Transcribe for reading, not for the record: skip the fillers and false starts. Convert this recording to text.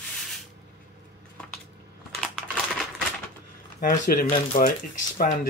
Now I see what it meant by expanded.